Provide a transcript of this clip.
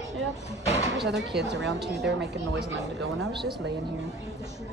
Yep. There's other kids around too. They were making noise a minute ago, and I was just laying here.